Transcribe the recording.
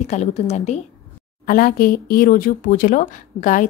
కలుగుతుందండి. అలాగే ఈరోజు పూజలో గాయత్రి.